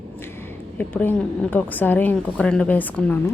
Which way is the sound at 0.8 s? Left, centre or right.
Centre.